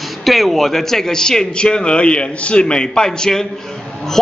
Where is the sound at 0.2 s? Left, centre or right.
Centre.